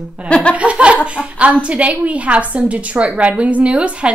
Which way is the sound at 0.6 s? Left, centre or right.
Right.